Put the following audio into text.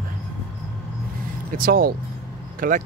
It's all collected.